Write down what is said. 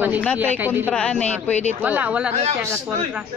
Natay kontra ani, pwede to. Wala na siya kontra.